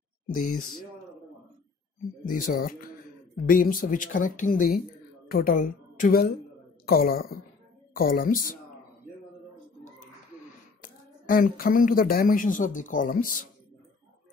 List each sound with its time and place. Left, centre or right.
0.3 s speech: left
2.2 s speech: left
10.8 s a woman's voice: left